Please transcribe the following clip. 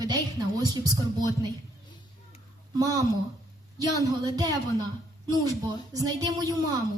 Веде їх на осліп скорботний. Мамо, Янголе, де вона? Ну ж бо, знайди мою маму.